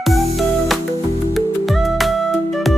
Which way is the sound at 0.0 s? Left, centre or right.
Centre.